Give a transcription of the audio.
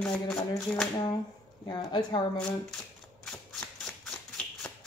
Negative energy right now. Yeah, a tower moment.